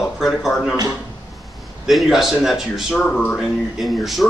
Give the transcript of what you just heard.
Credit card number. Then you got to send that to your server, and in your server.